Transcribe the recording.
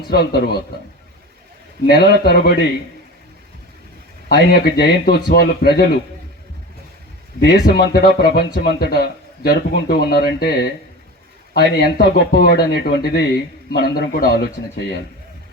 సంవత్సరాల తరువాత నెలల తరబడి ఆయన యొక్క జయంతోత్సవాలు ప్రజలు దేశమంతటా ప్రపంచమంతటా జరుపుకుంటూ ఉన్నారంటే ఆయన ఎంత గొప్పవాడు అనేటువంటిది మనందరం కూడా ఆలోచన చేయాలి.